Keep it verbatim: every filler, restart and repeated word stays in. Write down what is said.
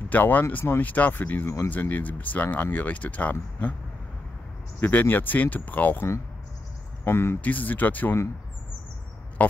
Bedauern ist noch nicht da für diesen Unsinn, den sie bislang angerichtet haben. Ne? Wir werden Jahrzehnte brauchen, um diese Situation auf